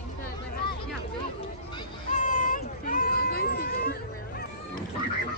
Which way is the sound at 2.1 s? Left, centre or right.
Left.